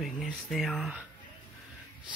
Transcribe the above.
Is they are.